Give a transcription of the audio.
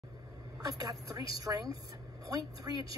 I've got 3 strength, 0.3 agility.